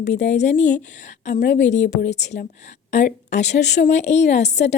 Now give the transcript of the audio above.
বিদায় জানিয়ে আমরা বেরিয়ে পড়েছিলাম। আর আসার সময় এই রাস্তাটা।